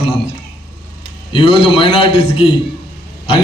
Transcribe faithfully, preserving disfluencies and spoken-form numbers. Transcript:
ఈరోజు మైనారిటీస్కి.